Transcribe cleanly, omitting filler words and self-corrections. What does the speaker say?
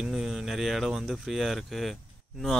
இன்னும் நிறைய இடம் வந்து ஃப்ரீயாக இருக்குது. இன்னும்.